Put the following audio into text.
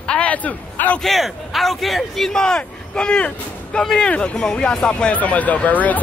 I had to. I don't care. I don't care. She's mine. Come here. Come here. Look, come on. We got to stop playing so much though, bro. Real talk.